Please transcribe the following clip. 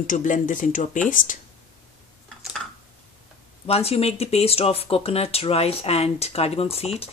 To blend this into a paste. Once you make the paste of coconut, rice and cardamom seeds,